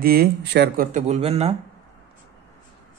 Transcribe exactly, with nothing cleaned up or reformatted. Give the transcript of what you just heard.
দিয়ে শেয়ার করতে ভুলবেন না।